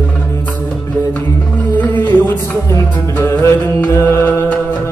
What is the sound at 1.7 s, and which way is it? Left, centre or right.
Music, left.